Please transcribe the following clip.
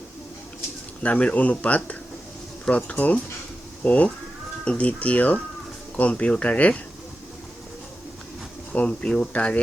দামের অনুপাত প্রথম ও দ্বিতীয় কম্পিউটারের।